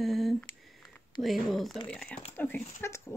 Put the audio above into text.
Labels. Oh, yeah. Okay, that's cool.